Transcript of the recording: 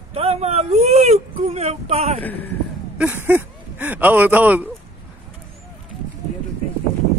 Tá maluco, meu pai? Olha o outro, olha o outro. Dinheiro tem tempo.